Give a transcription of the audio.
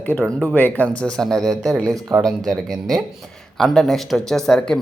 రెండు వేకెన్సీస్ అనేది అయితే రిలీజ్ కావడం జరిగింది. అండ్ నెక్స్ట్ వచ్చేసరికి.